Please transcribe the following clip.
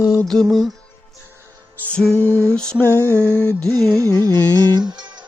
Adımı süsmedin.